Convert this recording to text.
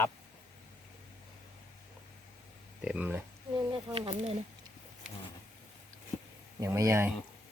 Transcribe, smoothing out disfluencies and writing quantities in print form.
เต็มเลย นี่ทางนั้นเลยนะ ยังไม่ใหญ่